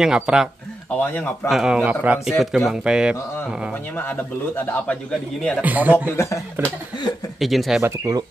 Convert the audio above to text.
Ngaprak. Awalnya ngaprak, nggak terkonsep, ngaprak ikut ke ya. Bang Pep. Pokoknya mah ada belut, ada apa juga di gini, ada kodok juga. Izin saya batuk dulu.